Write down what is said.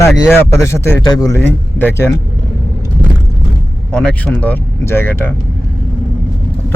গিয়ে আপনাদের সাথে এটাই বলি, দেখেন অনেক সুন্দর জায়গাটা।